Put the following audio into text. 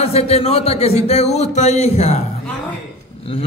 Se te nota que si te gusta, hija.